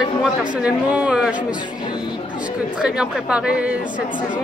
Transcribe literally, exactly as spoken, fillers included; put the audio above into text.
Moi personnellement, je me suis plus que très bien préparée cette saison.